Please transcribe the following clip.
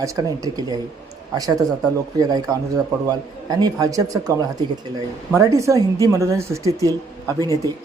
राजकारणात एंट्री केली आहे. अशातच आता लोकप्रिय गायिका अनुराधा पौडवाल यांनी भाजपचं कमळ हाती घेतलेलं आहे. मराठीसह हिंदी मनोरंजन सृष्टीतील अभिनेते.